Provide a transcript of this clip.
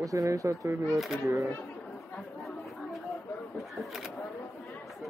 Sini 1, 2, 3.